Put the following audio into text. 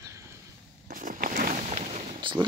It's a little